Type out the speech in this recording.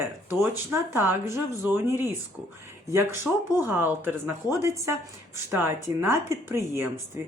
Точно так же в зоні риску. Якщо бухгалтер знаходиться в штаті на підприємстві,